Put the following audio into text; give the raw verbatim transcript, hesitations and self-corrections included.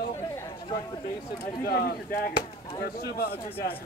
Struck the base of the, your dagger. The tsuba of your dagger.